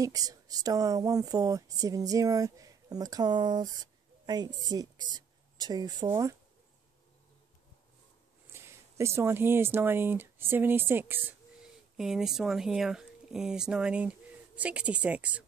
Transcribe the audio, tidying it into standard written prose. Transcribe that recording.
Style 1470 and McCar's 8624. This one here is 1976 and this one here is 1966.